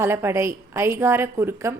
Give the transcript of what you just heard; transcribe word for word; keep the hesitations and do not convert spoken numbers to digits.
அளபெடை. ஐகாரக் குறுக்கம்.